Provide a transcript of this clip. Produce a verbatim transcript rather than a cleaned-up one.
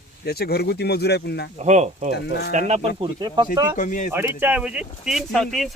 ज्याचे घरगुती मजूर आहे पुन्हा. हो हो हो. त्यांना पण पुरते. फक्त शेती कमी आहे. अडीचच्या ऐवजी तीन तीन.